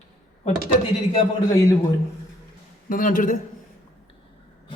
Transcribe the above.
ഒറ്റ തിരിയിരിക്കുക, അപ്പോൾ അങ്ങോട്ട് കയ്യിൽ പോരും. ഇതൊന്ന് കാണിച്ചു കൊടുത്ത്.